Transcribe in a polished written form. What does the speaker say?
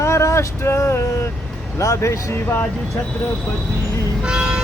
Maharashtra लाभे शिवाजी छत्रपती.